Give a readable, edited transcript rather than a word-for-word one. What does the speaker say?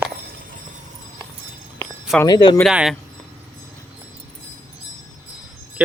ฝั่งนี้เดินไม่ได้นะ